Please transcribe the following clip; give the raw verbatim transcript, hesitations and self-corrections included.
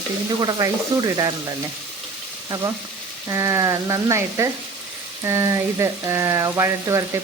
ഇതിന്റെ കൂടെ റൈസ് കൂടി ഇടാറുണ്ടല്ലേ. അപ്പം നന്നായിട്ട് ഇത് വഴട്ടി വരട്ടി.